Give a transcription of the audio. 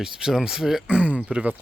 Sprzedam swoje prywatne.